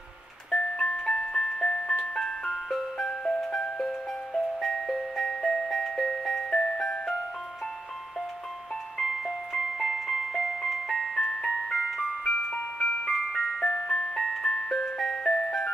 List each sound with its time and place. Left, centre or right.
0.5 s ice cream truck: left
3.6 s music: left
4.6 s music: centre; by 7.0 s left
8.9 s music: centre
13.1 s music: centre
15.2 s music: left